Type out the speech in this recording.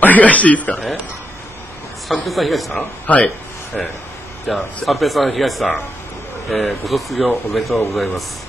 お願いしていいですか？三平さん、東さん。はい。じゃあ、三平さん、東さん、ご卒業おめでとうございます。